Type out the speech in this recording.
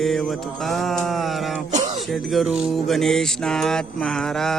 Dev Tukaram, Sadguru Ganeshnath Maharaj.